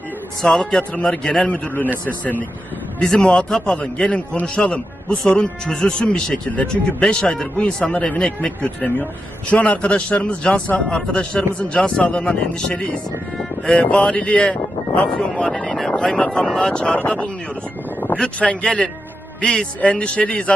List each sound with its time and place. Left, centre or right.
0.4 s a man's voice: centre; by 1.9 s left
3.0 s a man's voice: centre
18.2 s a man's voice: centre